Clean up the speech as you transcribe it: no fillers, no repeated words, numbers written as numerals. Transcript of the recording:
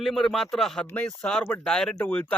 ಮಾತ್ರ 15,000 ರೂಪಾಯಿ ಡೈರೆಕ್ಟ್ ಉಳಿತಾಯ.